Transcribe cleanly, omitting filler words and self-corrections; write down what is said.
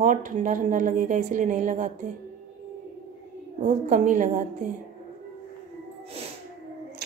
बहुत ठंडा ठंडा लगेगा, इसलिए नहीं लगाते, बहुत कम ही लगाते हैं।